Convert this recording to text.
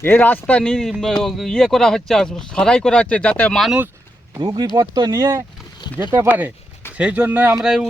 এই রাস্তা নিয়ে ইয়ে করা হচ্ছে, সারাই করা হচ্ছে, যাতে মানুষ রুগীপত্র নিয়ে যেতে পারে, সেই জন্য আমরা এই।